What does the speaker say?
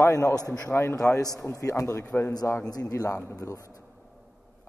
Beine aus dem Schrein reißt und, wie andere Quellen sagen, sie in die Lahn wirft.